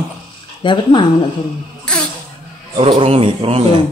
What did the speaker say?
Dapat mana nak turun? Urung mi, urung mi.